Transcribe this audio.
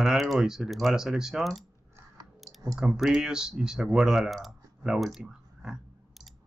Algo y se les va la selección, buscan previous y se acuerda la última.